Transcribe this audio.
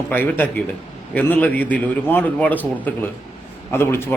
Private ആക്കിയിട് എന്നുള്ള രീതിയിൽ ഒരുപാട് ഒരുപാട് സുഹൃത്തുക്കൾ അത് വിളിച്ച്.